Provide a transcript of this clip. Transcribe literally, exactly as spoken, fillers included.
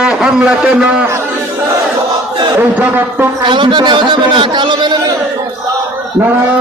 হামলা কেন? এই জবাব তো কালোটা নেওয়া যাবে না, কালো ব্যানার। নারায়ণ।